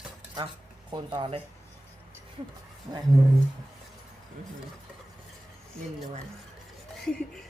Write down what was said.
อ่ะคนต่อเลย มา นิ่มนวล